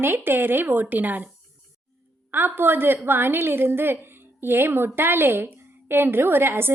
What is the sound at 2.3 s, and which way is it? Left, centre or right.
A woman's voice, right.